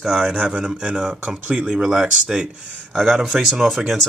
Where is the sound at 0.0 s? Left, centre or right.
Centre.